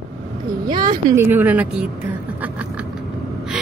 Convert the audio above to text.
Ayan, hindi na nakita.